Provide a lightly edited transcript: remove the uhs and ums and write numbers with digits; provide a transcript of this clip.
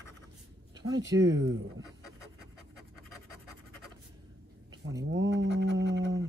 22, 21.